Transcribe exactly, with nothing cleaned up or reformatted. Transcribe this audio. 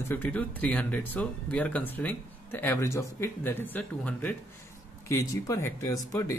fifty to three hundred. So we are considering the average of it, that is the two hundred kilograms per hectares per day.